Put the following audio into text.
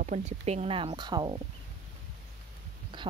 เพิ่นสิเป่งน้ำเข้า